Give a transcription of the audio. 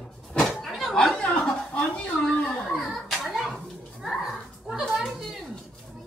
아니야, 아니야. 아니야. 꽂아놔야지.